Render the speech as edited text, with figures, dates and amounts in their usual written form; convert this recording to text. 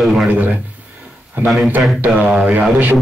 ಮಾಡಿದ್ದಾರೆ. ನಾನು ಇನ್ಫ್ಯಾಕ್ಟ್ ಯಾವುದೇ ಶೂಟ್.